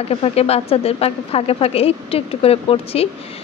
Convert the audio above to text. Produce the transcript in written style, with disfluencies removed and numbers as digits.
ফাঁকে ফাঁকে বাচ্চাদের ফাঁকে ফাঁকে একটু একটু করে করছি।